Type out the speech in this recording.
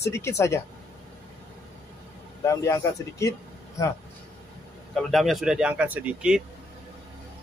Sedikit saja. Dam diangkat sedikit. Nah, kalau damnya sudah diangkat sedikit,